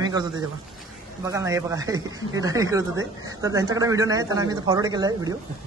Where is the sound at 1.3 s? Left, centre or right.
Centre.